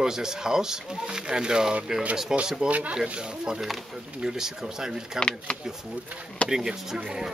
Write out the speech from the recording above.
Closest house, and the responsible for the newly circumcised will come and pick the food, bring it to the.